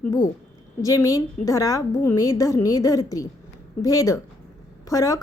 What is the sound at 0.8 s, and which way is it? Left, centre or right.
A woman's voice, centre.